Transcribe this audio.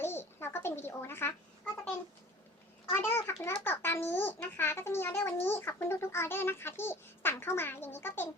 เราก็เป็นวิดีโอนะคะ ก็จะเป็น ออเดอร์ผักผลไม้กรอบตามนี้นะคะ ก็จะมีออเดอร์วันนี้ขอบคุณทุกๆออเดอร์นะคะ ที่สั่งเข้ามาอย่างนี้ก็เป็น